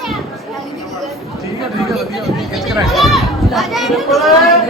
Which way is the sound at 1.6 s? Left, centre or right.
Centre.